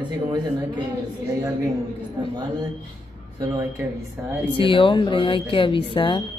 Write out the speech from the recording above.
Así como dicen, ¿no? Que si hay alguien que está mal, solo hay que avisar. Y sí, hombre, hay que avisar.